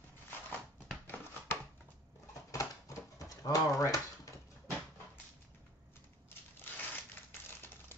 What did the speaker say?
All right.